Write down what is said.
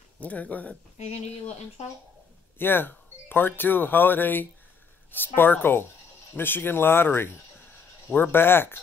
Okay, go ahead. Are you going to do your little intro? Yeah. Part 2, Holiday Sparkle, Michigan Lottery. We're back.